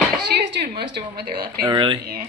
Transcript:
She was doing most of them with her left hand. Oh, really? Yeah.